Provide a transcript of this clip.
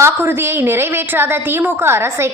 வாக்குறுதியை நிறைவேற்றாத திமுக அரசை.